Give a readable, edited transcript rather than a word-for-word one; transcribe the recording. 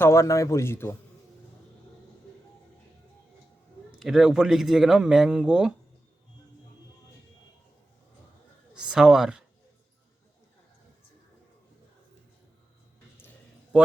Sour নামে পরিচিত। এটা উপরে লিখে দিয়ে কেন ম্যাঙ্গো সাওয়ার।